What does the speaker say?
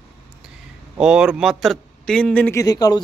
और मात्र 3 दिन की थी कालू।